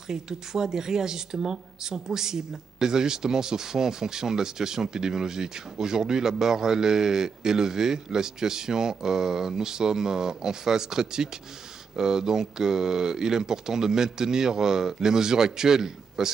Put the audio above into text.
Toutefois, des réajustements sont possibles. Les ajustements se font en fonction de la situation épidémiologique. Aujourd'hui, la barre elle est élevée. La situation, nous sommes en phase critique. Donc, il est important de maintenir les mesures actuelles. Parce